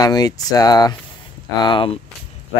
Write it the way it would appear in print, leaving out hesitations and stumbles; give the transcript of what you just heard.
Gamit sa.